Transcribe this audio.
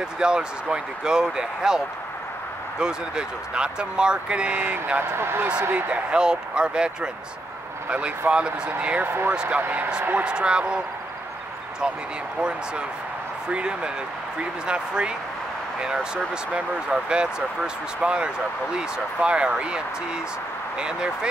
$50 is going to go to help those individuals, not to marketing, not to publicity, to help our veterans. My late father was in the Air Force, got me into sports travel, taught me the importance of freedom, and that freedom is not free. And our service members, our vets, our first responders, our police, our fire, our EMTs, and their families.